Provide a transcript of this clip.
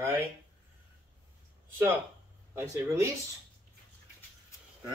Right? So, like I say, release.